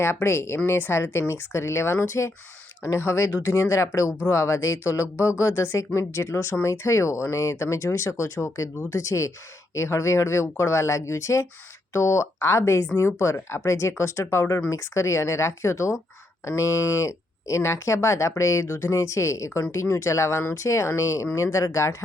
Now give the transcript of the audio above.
આપણે એમને સારી રીતે મિક્સ કરી લેવાનું છે. અને હવે દૂધની અંદર આપણે ઉભરો આવવા દઈએ તો લગભગ 10એક મિનિટ જેટલો સમય થયો અને તમે જોઈ શકો છો કે દૂધ છે એ હળવે હળવે ઉકળવા લાગ્યું છે. તો આ બેઝની ઉપર આપણે જે custard powder mix કરી અને રાખ્યો હતો અને એ નાખ્યા બાદ આપણે દૂધને છે એ કન્ટિન્યુ ચલાવવાનું છે અને એમની અંદર ગાંઠ.